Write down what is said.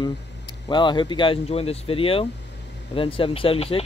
Well, I hope you guys enjoyed this video of N776.